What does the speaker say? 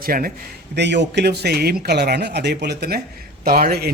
ആണ്. ഇത് യോക്കിലും സെയിം കളറാണ്. അതേപോലെ തന്നെ താഴെ.